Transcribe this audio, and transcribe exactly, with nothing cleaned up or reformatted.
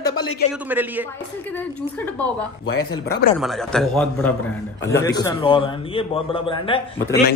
डब्बा लेके आई हो तुम मेरे लिए? Y S L के अंदर जूस का डब्बा होगा। Y S L बड़ा ब्रांड माना जाता है। बहुत बड़ा ब्रांड है। अल्लाह की कसम। लॉरेन ये बहुत बड़ा ब्रांड है। मतलब।